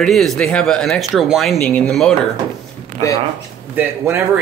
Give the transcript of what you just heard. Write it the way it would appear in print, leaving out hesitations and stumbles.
It is, they have an extra winding in the motor that whenever